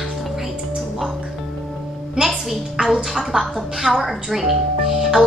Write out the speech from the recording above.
Have the right to walk. Next week, I will talk about the power of dreaming. I will